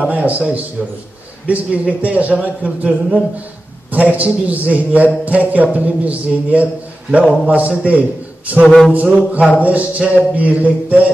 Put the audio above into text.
Anayasa istiyoruz. Biz birlikte yaşama kültürünün tekçi bir zihniyet, tek yapılı bir zihniyetle olması değil, çoğulcu, kardeşçe birlikte.